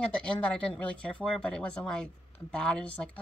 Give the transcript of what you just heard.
At the end that I didn't really care for, but it wasn't like bad. It was like,